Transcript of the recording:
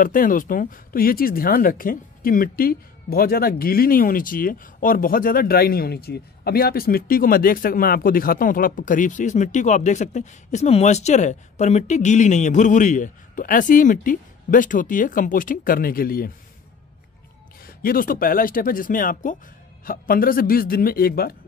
करते हैं दोस्तों तो ये चीज़ ध्यान रखें कि मिट्टी बहुत ज़्यादा गीली नहीं होनी चाहिए और बहुत ज़्यादा ड्राई नहीं होनी चाहिए। अभी आप इस मिट्टी को मैं आपको दिखाता हूँ थोड़ा करीब से। इस मिट्टी को आप देख सकते हैं, इसमें मॉइस्चर है पर मिट्टी गीली नहीं है, भुरभुरी है। तो ऐसी ही मिट्टी बेस्ट होती है कंपोस्टिंग करने के लिए। ये दोस्तों पहला स्टेप है जिसमें आपको 15 से 20 दिन में एक बार।